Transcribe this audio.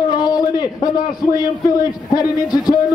All in it, and that's Liam Phillips heading into turn.